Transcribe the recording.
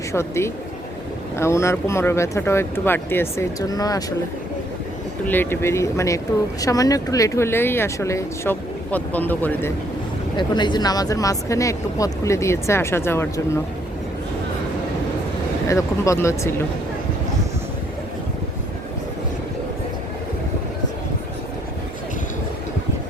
সর্দি, ওনার কোমরের ব্যথাটাও একটু বাড়তি আছে, এর জন্য আসলে একটু লেটে বেরিয়ে, মানে একটু সামান্য একটু লেট হলেই আসলে সব পথ বন্ধ করে দেয়। এখন এই যে নামাজের মাঝখানে একটু পথ খুলে দিয়েছে আসা যাওয়ার জন্য, এতক্ষণ বন্ধ ছিল।